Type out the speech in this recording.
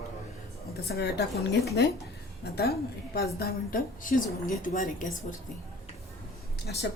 आता सगळं टाकून घेतलं आहे. आता एक 5-10 मिनटं शिजवून घेते बारीक गॅसवरती. अशा.